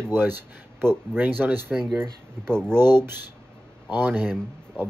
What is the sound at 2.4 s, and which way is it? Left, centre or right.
Speech, centre.